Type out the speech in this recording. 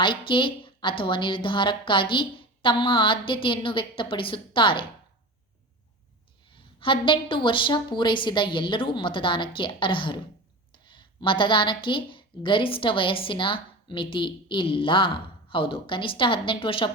ಆಯ್ಕೆ ಅಥವಾ ನಿರ್ಧಾರಕ್ಕಾಗಿ ತಮ್ಮ ಆದ್ಯತೆಯನ್ನು ವ್ಯಕ್ತಪಡಿಸುತ್ತಾರೆ. 18 ವರ್ಷ ಪೂರೈಸಿದ ಎಲ್ಲರೂ ಮತದಾನಕ್ಕೆ ಅರ್ಹರು. ಮತದಾನಕ್ಕೆ ಗರಿಷ್ಠ ವಯಸ್ಸಿನ ಮಿತಿ ಇಲ್ಲ. ಹೌದು, ಕನಿಷ್ಠ 18 ವರ್ಷ.